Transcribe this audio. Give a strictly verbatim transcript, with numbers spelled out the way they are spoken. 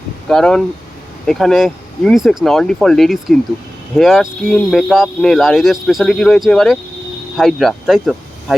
কারণ এখানে ইউনিসেক্স না, only for ladies কিন্তু। Hair, skin, makeup, nail. আর এদের স্পেশালিটি রয়েছে এবারে হাইড্রা, তাই তো?